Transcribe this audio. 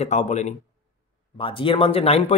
তাও বলেনি, বা জি এর মান যে 9.